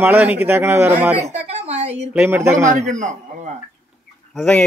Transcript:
மழை தண்ணிக்கு தக்கன வேறு மாதிரி கிளைமேட் தக்கன. அதுதான்.